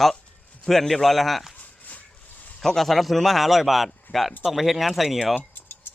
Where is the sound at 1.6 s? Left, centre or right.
Left.